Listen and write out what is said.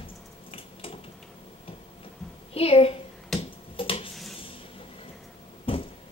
Here.